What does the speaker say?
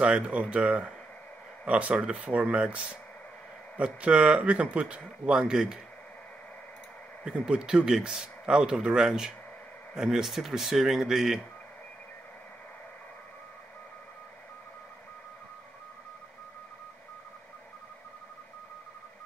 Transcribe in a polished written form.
Side of the, oh sorry, the 4 megs, but we can put 1 gig, we can put 2 gigs out of the range, and we are still receiving the